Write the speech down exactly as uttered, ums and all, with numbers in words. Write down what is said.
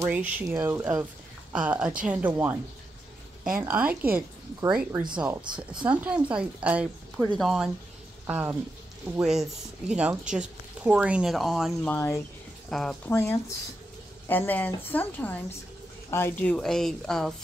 Ratio of uh, a ten to one. And I get great results. Sometimes I, I put it on um, with, you know, just pouring it on my uh, plants. And then sometimes I do a, a